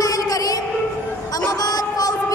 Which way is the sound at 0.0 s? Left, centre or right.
Left.